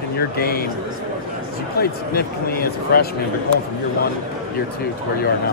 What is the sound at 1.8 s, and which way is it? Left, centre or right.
Speech, left.